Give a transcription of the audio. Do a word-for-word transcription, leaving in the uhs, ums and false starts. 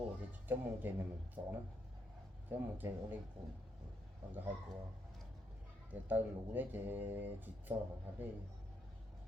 Thì cho một tiền là mình chọn nó cho một tiền ở đây cũng bằng cái hai của thì tao lũ đấy thì chỉ cho họ đây.